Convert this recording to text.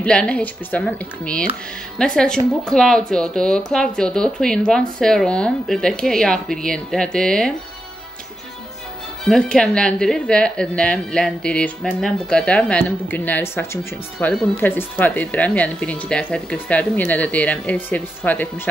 Diblərinə heç bir zaman etməyin. Məsəl üçün bu Claudio'dur. Claudio'dur 2 in 1 serum. Bir də ki yağ bir yerindədir. Möhkəmləndirir və nəmləndirir. Məndən bu qədər. Mənim bu günləri saçım üçün istifadə. Bunu təz istifadə edirəm. Yəni birinci dəfədir göstərdim. Yenə də deyirəm, Elsev istifadə etmişəm.